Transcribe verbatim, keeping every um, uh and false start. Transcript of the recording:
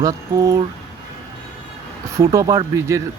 Muradpur foot over ব্রিজের।